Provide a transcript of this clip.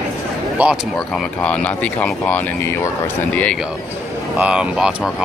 Baltimore Comic-Con, not the Comic-Con in New York or San Diego. Baltimore.